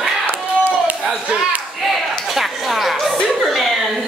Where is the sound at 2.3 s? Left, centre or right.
Centre.